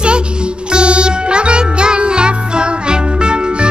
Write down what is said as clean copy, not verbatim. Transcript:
Qui pleurait dans la forêt.